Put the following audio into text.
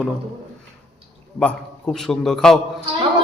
বাহ, খুব সুন্দর, খাও।